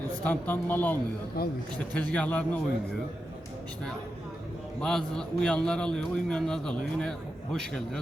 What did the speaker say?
Standtan mal almıyor. Almıyor. İşte tezgahlarına uymuyor. İşte bazı uyanlar alıyor, uymayanlar da alıyor. Yine hoş geldiler.